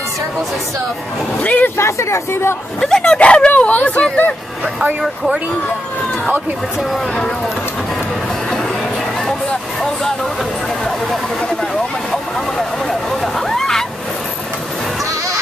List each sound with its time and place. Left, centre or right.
1.4 s speech: left
1.8 s speech: left
2.8 s speech: centre
5.0 s speech: centre
11.7 s vehicle: centre
13.2 s a sound: centre